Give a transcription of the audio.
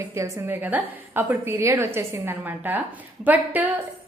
మీకు తెలిసిందే కదా, అప్పుడు పీరియడ్ వచ్చేసింది అనమాట. బట్